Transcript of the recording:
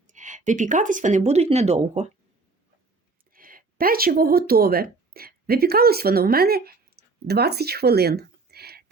Випікатись вони будуть недовго. Печиво готове. Випікалось воно в мене 20 хвилин.